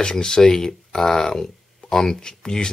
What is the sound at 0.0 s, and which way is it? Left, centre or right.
Speech, centre.